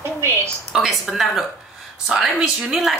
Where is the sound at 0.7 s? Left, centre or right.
Centre.